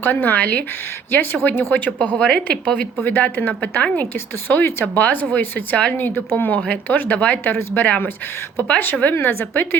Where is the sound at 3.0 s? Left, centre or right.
Left.